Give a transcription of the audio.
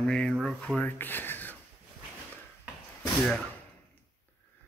Mean, real quick. Yeah.